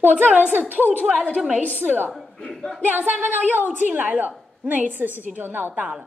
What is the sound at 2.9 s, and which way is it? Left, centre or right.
A woman's voice, right.